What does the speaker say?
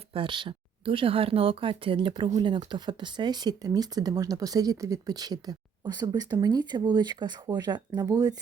Вперше. Дуже гарна локація для прогулянок та фотосесій та місце, де можна посидіти, відпочити. Особисто мені ця вуличка схожа на вулиці.